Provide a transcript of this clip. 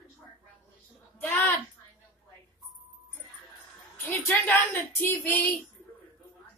Dad! Can you turn down the TV?